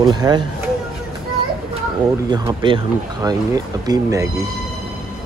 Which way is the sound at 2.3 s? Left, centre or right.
Centre.